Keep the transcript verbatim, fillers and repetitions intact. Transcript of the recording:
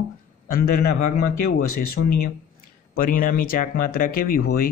અંદરના ભાગમાં કેવું હશે? શૂન્ય. પરિણામી ચાક માત્રા કેવી હોય?